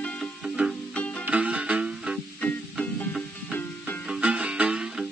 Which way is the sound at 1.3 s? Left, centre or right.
Right.